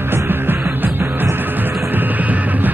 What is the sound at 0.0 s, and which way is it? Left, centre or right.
Music, right.